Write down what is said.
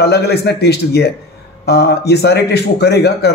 अलग अलग इसने टेस्ट दिया है। ये सारे टेस्ट वो करेगा, कर।